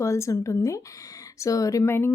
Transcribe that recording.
ఉంటుంది. So remaining.